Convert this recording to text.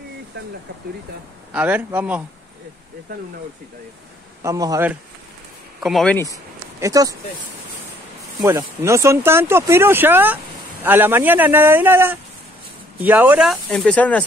Están las capturitas. A ver, vamos. Están en una bolsita, digo. Vamos a ver cómo venís. ¿Estos? Sí. Bueno, no son tantos, pero ya a la mañana nada de nada. Y ahora empezaron a